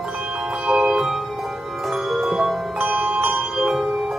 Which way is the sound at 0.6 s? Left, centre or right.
Centre.